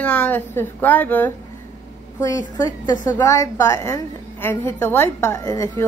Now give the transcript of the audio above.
Not a subscriber, please click the subscribe button and hit the like button if you